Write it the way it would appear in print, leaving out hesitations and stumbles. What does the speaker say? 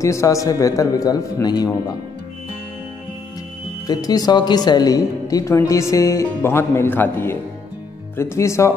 पृथ्वी शॉ से बेहतर विकल्प नहीं होगा। पृथ्वी शॉ की शैली T20 से बहुत मेल खाती है। पृथ्वी शॉ।